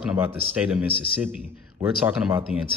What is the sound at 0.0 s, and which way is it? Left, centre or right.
A man's voice, centre.